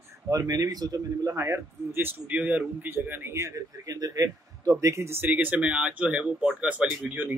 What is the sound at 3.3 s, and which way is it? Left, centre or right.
Speech, right.